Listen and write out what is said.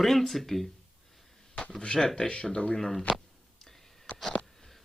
Принципі, вже те, що дали нам.